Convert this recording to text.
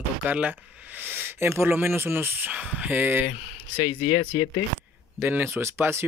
Tocarla en por lo menos unos 6 días, 7. Denle su espacio.